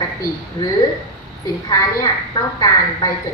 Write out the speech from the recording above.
ติ หรือสินค้าเนี่ยต้องการใบจด